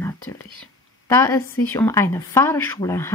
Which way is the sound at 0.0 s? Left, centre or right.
Centre.